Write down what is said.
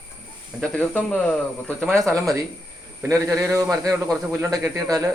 എന്നുവെച്ചാൽ തീർത്തും തുച്ഛമായ സ്ഥലം മതി. പിന്നെ ഒരു ചെറിയൊരു മരത്തിനോട്ട് കുറച്ച് പുല്ലുണ്ടെ കെട്ടിയിട്ടാൽ.